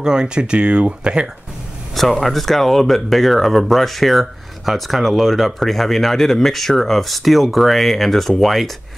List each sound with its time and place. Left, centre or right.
0.0 s speech: centre
2.0 s speech: centre